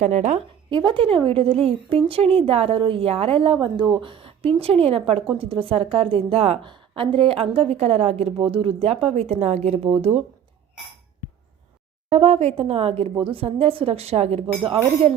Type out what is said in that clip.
ಕನ್ನಡ. ಇವತ್ತಿನ ವಿಡಿಯೋದಲ್ಲಿ ಪಿಂಚಣಿದಾರರು ಯಾರೆಲ್ಲ ಒಂದು ಪಿಂಚಣಿಯನ್ನು ಪಡ್ಕೊತಿದ್ರು ಸರ್ಕಾರದಿಂದ, ಅಂದರೆ ಅಂಗವಿಕಲರಾಗಿರ್ಬೋದು, ವೃದ್ಧಾಪ್ಯ ವೇತನ ಆಗಿರ್ಬೋದು, ವಿಧವಾ ವೇತನ ಆಗಿರ್ಬೋದು, ಸಂಧ್ಯಾ ಸುರಕ್ಷೆ ಆಗಿರ್ಬೋದು, ಅವರಿಗೆಲ್ಲ.